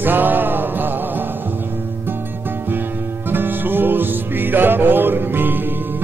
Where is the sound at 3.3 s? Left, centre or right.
Right.